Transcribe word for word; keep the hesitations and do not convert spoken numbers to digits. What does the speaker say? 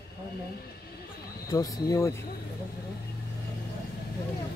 འགྲོ སྙེ བ དེ།